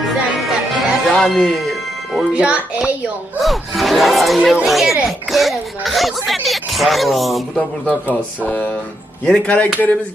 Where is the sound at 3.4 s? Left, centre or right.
Centre.